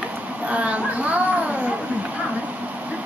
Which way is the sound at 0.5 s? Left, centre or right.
Right.